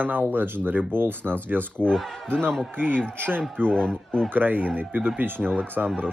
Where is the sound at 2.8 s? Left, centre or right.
Right.